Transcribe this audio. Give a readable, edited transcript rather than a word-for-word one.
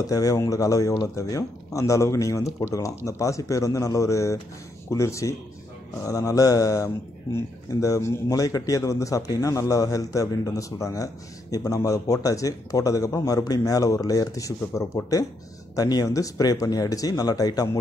தேவையோ உங்களுக்கு அளவு எவ்வளோ தேவையோ அந்த அளவுக்கு நீங்கள் வந்து போட்டுக்கலாம். இந்த பாசிப்பயிறு வந்து நல்ல ஒரு குளிர்ச்சி, அதனால் இந்த முளை கட்டியது வந்து சாப்பிட்டீங்கன்னா நல்ல ஹெல்த் அப்படின்ட்டு வந்து சொல்கிறாங்க. இப்போ நம்ம அதை போட்டாச்சு. போட்டதுக்கப்புறம் மறுபடியும் மேலே ஒரு லேயர் டிஷ்யூ பேப்பரை போட்டு தண்ணியை வந்து ஸ்ப்ரே பண்ணி அடித்து நல்லா டைட்டாக மூடி.